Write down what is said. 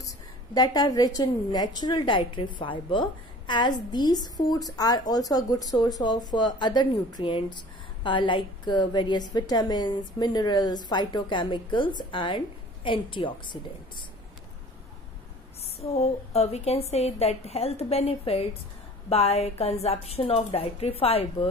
That are rich in natural dietary fiber, as these foods are also a good source of other nutrients like various vitamins, minerals, phytochemicals and antioxidants. So we can say that health benefits by consumption of dietary fiber.